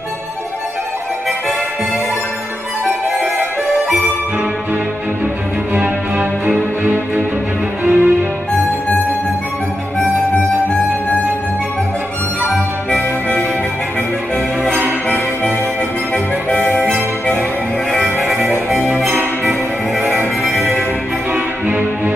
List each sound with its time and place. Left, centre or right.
6.1 s music: right
12.9 s music: left
16.4 s music: left
18.0 s music: centre
20.4 s music: centre
21.3 s music: right